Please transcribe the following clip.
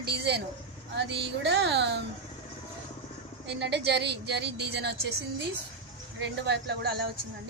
Design అది కూడా ఏంటంటే జరీ డిజైన్ వచ్చేసింది. రెండు వైపులా కూడా అలా వచ్చిందండి.